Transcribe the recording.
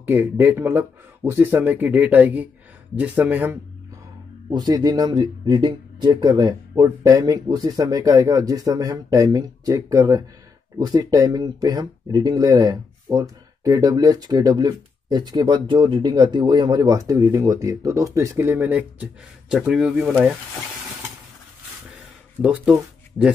के डेट मतलब उसी समय की डेट आएगी जिस समय हम उसी दिन हम रीडिंग चेक कर रहे हैं, और टाइमिंग उसी समय का आएगा जिस समय हम टाइमिंग चेक कर रहे हैं, उसी टाइमिंग पे हम रीडिंग ले रहे हैं। और KWH के बाद जो रीडिंग आती है वही हमारी वास्तविक रीडिंग होती है। तो दोस्तों इसके लिए मैंने एक चक्रव्यूह भी बनाया। दोस्तों।